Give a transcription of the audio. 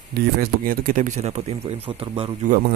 Di Facebooknya itu kita bisa dapat info-info terbaru juga.